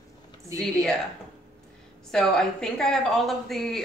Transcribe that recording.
Zevia. So I think I have all of the